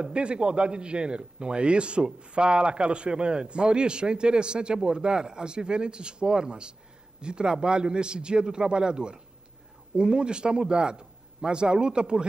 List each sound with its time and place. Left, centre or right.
0.0 s a man's voice: right